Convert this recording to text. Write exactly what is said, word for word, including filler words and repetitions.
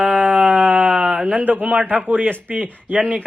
Nandkumar Thakur S P यांनी.